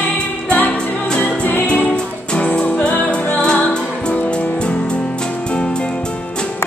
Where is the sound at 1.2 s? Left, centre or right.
Left.